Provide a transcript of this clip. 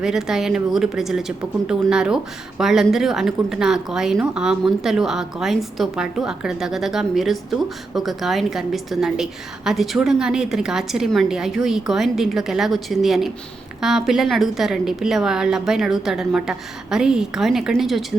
నెరవేరుతాయని ఊరి ప్రజలు చెప్పుకుంటూ ఉన్నారో వాళ్ళందరూ అనుకుంటున్న ఆ కాయిన్, ఆ ముంతలు, ఆ కాయిన్స్తో పాటు అక్కడ దగదగా మెరుస్తూ ఒక కాయిన్ కనిపిస్తుందండి. అది చూడంగానే ఇతనికి ఆశ్చర్యం అండి. అయ్యో, ఈ కాయిన్ దీంట్లోకి ఎలాగొచ్చింది అని. పిల్లల్ని అడుగుతారండి. వాళ్ళ అబ్బాయిని అడుగుతాడనమాట, అరే ఈ కాయిన్ ఎక్కడి నుంచి వచ్చింది?